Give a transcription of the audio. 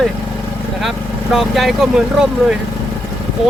นะครับ ดอกใหญ่ก็เหมือนร่มเลย โค